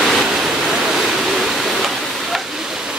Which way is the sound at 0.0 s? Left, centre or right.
Centre.